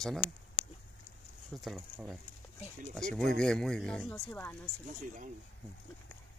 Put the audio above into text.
Nada. Suéltalo, a ver. Así, muy bien, muy bien. No, no se va, no se va.